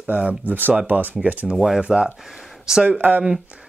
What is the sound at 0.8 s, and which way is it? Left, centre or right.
Speech, right.